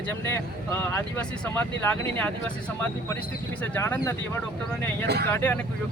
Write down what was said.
જેમને આદિવાસી સમાજની લાગણીને આદિવાસી સમાજની પરિસ્થિતિ વિશે જાણ જ નથી, એવા ડૉક્ટરોને અહીંયાથી કાઢે અને.